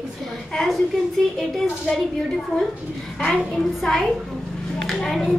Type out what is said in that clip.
As you can see, it is very beautiful, and inside.